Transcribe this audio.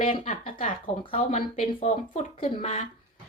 รงอัดอากาศของเขามันเป็นฟองฟุดขึ้นมา